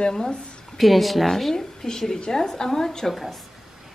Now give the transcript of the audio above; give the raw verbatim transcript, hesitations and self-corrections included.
Pirinçler. Pirinci pişireceğiz ama çok az.